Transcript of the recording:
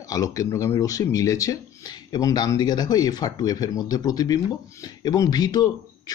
আলোক কেন্দ্রগামী রশ্মি মিলেছে, এবং ডান দিকে দেখো এফ আর 2F এর মধ্যে প্রতিবিম্ব, এবং ভি তো।